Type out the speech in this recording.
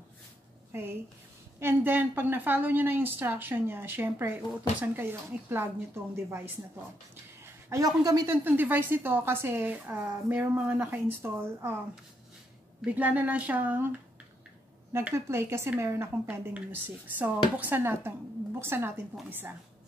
Okay? And then, pag na-follow nyo na yung instruction niya, syempre, uutusan kayo i-plug nyo tong device na to. Ayokong gamitin tong device nito kasi mayroong mga naka-install. Bigla na lang siyang nagpe-play kasi meron akong pending music. So, buksan natin tong isa.